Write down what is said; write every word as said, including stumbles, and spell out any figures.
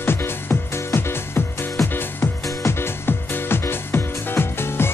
(no speech)